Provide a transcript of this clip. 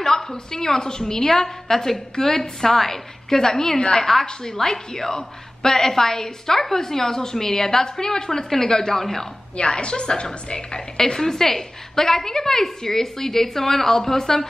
Not posting you on social media, that's a good sign because that means I actually like you. But if I start posting you on social media, that's pretty much when it's going to go downhill. Yeah, it's just such a mistake, I think. It's a mistake. Like, I think if I seriously date someone, I'll post them.